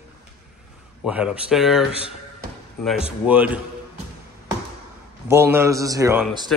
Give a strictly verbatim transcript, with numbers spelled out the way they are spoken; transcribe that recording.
We'll head upstairs. Nice wood bull noses here on the stairs.